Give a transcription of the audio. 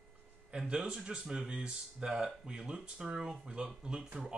And those are just movies that we looped through. We looped through.